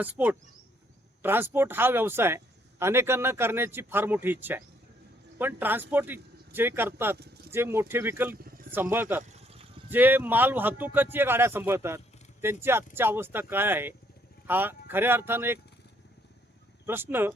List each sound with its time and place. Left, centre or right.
0.0 s speech: centre
7.2 s a sound: right
7.5 s speech: centre
8.4 s vehicle: right
8.7 s speech: centre
9.3 s vehicle: right
9.9 s speech: centre
16.8 s speech: centre